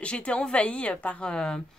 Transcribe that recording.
J'ai été envahie par